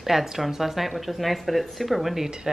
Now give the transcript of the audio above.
Bad storms last night, which was nice, but it's super windy today.